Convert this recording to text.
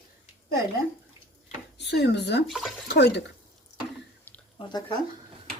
Böyle suyumuzu koyduk. Orada kal.